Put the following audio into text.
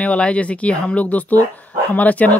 वाला है। जैसे कि हम लोग दोस्तों हमारा चैनल।